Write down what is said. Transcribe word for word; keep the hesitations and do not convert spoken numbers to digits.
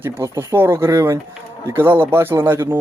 По сто сорок гривень. І казала, бачила навіть одну.